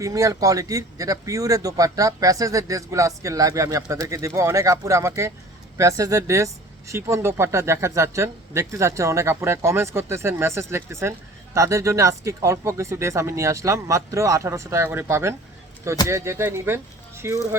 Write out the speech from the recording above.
Premium কোয়ালিটির, যেটা পিওরের দোপাট্টা, প্যাসেজের ড্রেসগুলো আজকের লাইভে আমি আপনাদেরকে দেবো। অনেক আপুরা আমাকে প্যাসেজের ড্রেস, শিপন দোপাট্টা দেখা যাচ্ছেন, দেখতে যাচ্ছেন, অনেক আপুরা কমেন্টস করতেছেন, মেসেজ লিখতেছেন। তাদের জন্য আজকে অল্প কিছু ড্রেস আমি নিয়ে আসলাম, মাত্র 1800 টাকা করে পাবেন। তো যে যেটাই নেবেন শিওর হয়ে।